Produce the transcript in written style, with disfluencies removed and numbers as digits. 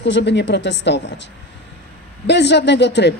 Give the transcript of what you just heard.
Żeby nie protestować. Bez żadnego trybu.